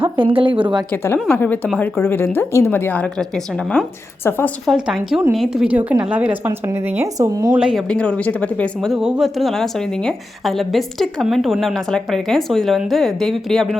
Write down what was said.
பெண்களை உருவாக்கிய தளம் மகிழ்வித்த மகள் குழுவிலிருந்து இந்துமதி ஆரோக்கியராஜ் பேசுகிறேன். So first of all thank you. நேற்று வீடியோவுக்கு நல்லாவே ரெஸ்பான்ஸ் பண்ணியிருந்தீங்க. ஸோ மூளை அப்படிங்கிற ஒரு விஷயத்தை பற்றி பேசும்போது ஒவ்வொருத்தரும் அழகாக சொல்லியிருந்தீங்க. அதில் பெஸ்ட்டு கமெண்ட் ஒன்று நான் செலக்ட் பண்ணியிருக்கேன். ஸோ இதில் வந்து தேவி பிரியா அப்படின்னு.